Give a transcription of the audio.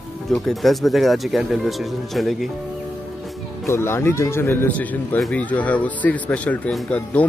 जो कि 10 बजे कराची cantt railway station से चलेगी। तो लांडी junction railway station पर भी जो है वो सिख स्पेशल ट्रेन का 2